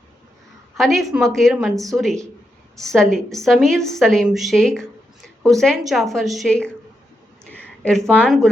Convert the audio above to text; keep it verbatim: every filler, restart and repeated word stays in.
Hanif મકીર Mansuri, સલી Sameer Salim Sheikh, Hussain Jafar Sheikh, Irfan.